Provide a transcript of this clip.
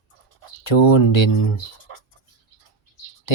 ชนเด่น